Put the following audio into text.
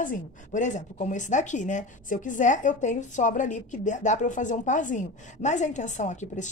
Por exemplo, como esse daqui, né? Se eu quiser, eu tenho sobra ali, porque dá pra eu fazer um parzinho. Mas a intenção aqui pra esse